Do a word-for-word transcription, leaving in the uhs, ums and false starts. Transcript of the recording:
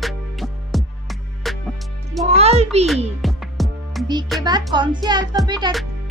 Small b. B के बाद कौन सी अल्फाबेट?